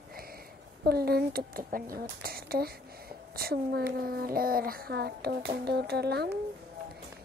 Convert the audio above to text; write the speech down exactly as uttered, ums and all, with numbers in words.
புல்லுன்னு இப்படி பண்ணி விட்டுட்டு சும்மா நாலு ஒரு ஹார்ட்டு வரைஞ்சி விட்டுறலாம்.